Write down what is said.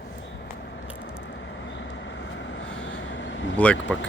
Black.